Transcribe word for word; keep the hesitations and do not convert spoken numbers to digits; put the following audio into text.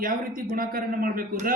ಯಾವ ರೀತಿ ಗುಣಾಕಾರನ ಮಾಡಬೇಕು? ರ.